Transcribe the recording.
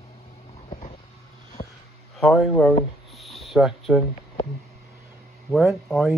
High Road section. When I